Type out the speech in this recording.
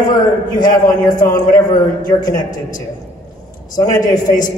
Whatever you have on your phone, whatever you're connected to. So I'm going to do Facebook.